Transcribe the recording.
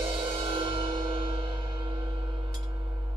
(no speech)